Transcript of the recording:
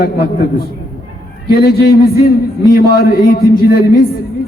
Bırakmaktadır. Geleceğimizin mimarı eğitimcilerimiz.